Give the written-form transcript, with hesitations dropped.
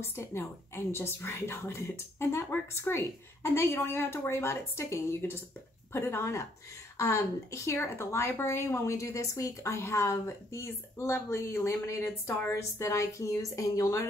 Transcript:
Post-it note and just write on it. And that works great. And then you don't even have to worry about it sticking. You can just put it on up. Here at the library, when we do this week, I have these lovely laminated stars that I can use, and you'll notice